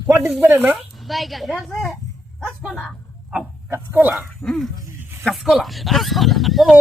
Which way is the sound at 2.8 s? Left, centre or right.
Centre.